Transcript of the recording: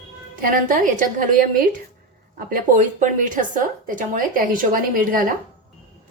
त्यानंतर याच्यात घालूया मीठ. आपल्या पोळीत पण मीठ असतं, त्याच्यामुळे त्या हिशोबाने मीठ घाला.